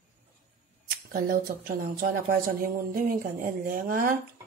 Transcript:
Kan lo chawk tan ang chuan a question hi ngun deuhin kan en leng a.